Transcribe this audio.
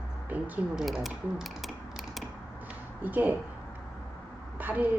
뱅킹으로 해가지고 이게 8일.